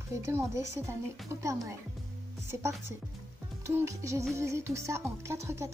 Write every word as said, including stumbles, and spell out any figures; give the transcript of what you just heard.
Pouvez demander cette année au Père Noël. C'est parti. Donc j'ai divisé tout ça en quatre catégories.